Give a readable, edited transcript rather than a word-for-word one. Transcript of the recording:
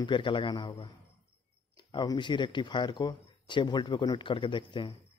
Ampere का लगाना होगा। अब हम इसी रेक्टिफायर को 6 वोल्ट पे कनेक्ट करके देखते हैं।